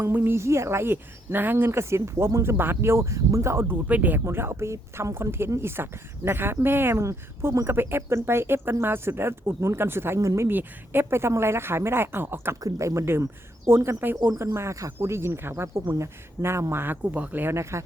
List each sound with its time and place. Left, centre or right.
0.0 s speech: right
3.7 s speech: centre
4.2 s speech: right
7.0 s speech: right
10.5 s speech: right
12.6 s speech: right